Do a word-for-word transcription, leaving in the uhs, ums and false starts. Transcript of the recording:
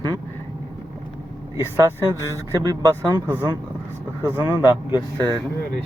Hı? İsterseniz düzlükte bir basalım, hızın, hızını da gösterelim. Şöyle.